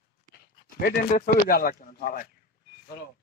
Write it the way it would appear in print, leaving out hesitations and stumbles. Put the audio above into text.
বেটেন্ডের ছবি দেওয়া লাগছে না ভালো। ধরো।